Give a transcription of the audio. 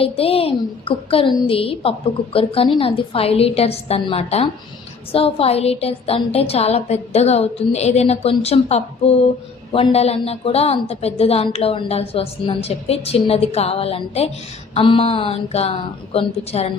అయితే కుక్కర్ ఉంది, పప్పు కుక్కర్, కానీ నాది 5 లీటర్స్ అనమాట. సో 5 లీటర్స్ అంటే చాలా పెద్దగా అవుతుంది. ఏదైనా కొంచెం పప్పు వండాలన్నా కూడా అంత పెద్ద దాంట్లో వండాల్సి వస్తుందని చెప్పి చిన్నది కావాలంటే అమ్మ ఇంకా కొనిపించారనమాట.